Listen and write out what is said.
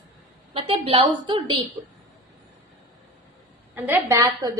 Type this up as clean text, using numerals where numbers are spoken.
ಮತ್ತೆ blouse deep ಅಂದ್ರೆ back.